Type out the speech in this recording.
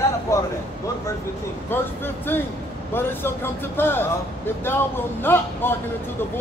Not a part of that. Go to verse 15. Verse 15. But it shall come to pass, if thou wilt not hearken unto the voice.